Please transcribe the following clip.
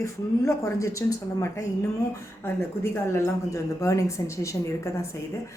ஃபுல்லாக குறைஞ்சிருச்சுன்னு சொல்ல மாட்டேன். இன்னமும் அந்த குதிகாலெல்லாம் கொஞ்சம் அந்த பேர்னிங் சென்சேஷன் இருக்க தான் செய்யுது.